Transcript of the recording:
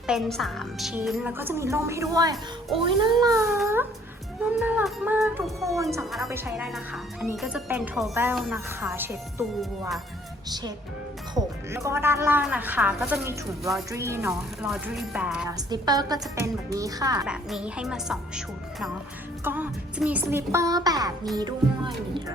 เป็น 3 ชิ้นแล้วก็จะมีร่มให้ด้วย โอ้ยน่ารักร่มน่ารักมากทุกคนสามารถเอาไปใช้ได้นะคะ อันนี้ก็จะเป็น towel นะคะ เช็ดตัว เช็ดผมแล้วก็ด้านล่างนะคะ ก็จะมีถุง laundry เนาะ laundry bag slipper ก็จะเป็นแบบนี้ค่ะ แบบนี้ให้มา 2 ชุดเนาะ ก็จะมี slipper แบบนี้ด้วย